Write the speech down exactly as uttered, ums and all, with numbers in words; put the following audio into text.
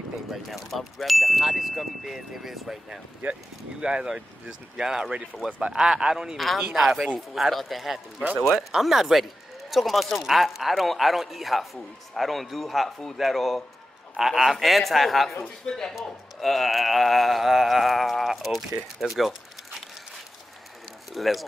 Thing right now. I'm about to grab the hottest gummy bear there is right now. Yeah, you guys are just, y'all not ready for what's about. I, I don't even eat I'm not ready hot food. I for what's about to happen, bro. You said what? I'm not ready. Talking about some. I, I don't I don't eat hot foods. I don't do hot foods at all. I, I'm anti-hot foods. Uh, okay, let's go. Let's go.